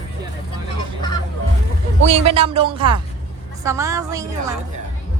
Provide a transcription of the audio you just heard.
อุ๋งอิงเป็นดำดงค่ะ สามารถซิงละ